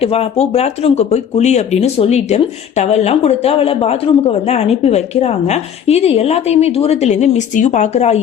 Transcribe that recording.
வா போ பாத்ரூமுக்கு போய் குளி அப்படின்னு சொல்லிட்டு டவல்லாம் கொடுத்து அவளை பாத்ரூமுக்கு வந்து அனுப்பி வைக்கிறாங்க. இது எல்லாத்தையுமே தூரத்துல இருந்து மிஸ்ஸியும் பாக்குறா.